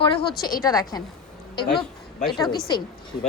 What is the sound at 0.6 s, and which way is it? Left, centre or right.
Speech, centre.